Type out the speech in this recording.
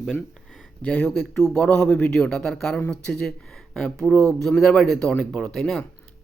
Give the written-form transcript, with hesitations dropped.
যাই হোক, একটু বড় হবে ভিডিওটা, তার কারণ হচ্ছে যে পুরো জমিদার বাড়িটা তো অনেক বড়, তাই না?